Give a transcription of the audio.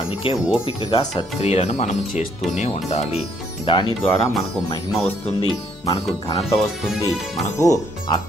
అందుకే ఓపికగా సత్క్రియలను మనం చేస్తూనే ఉండాలి. దాని ద్వారా మనకు మహిమ వస్తుంది, మనకు ఘనత వస్తుంది, మనకు.